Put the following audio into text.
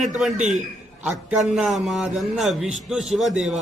అటువంటి అక్కన్న మాదన్న విష్ణు శివ.